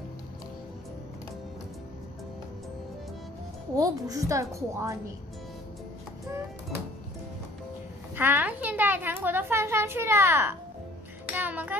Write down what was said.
我不是在夸你。好，现在糖果都放上去了，那我们开。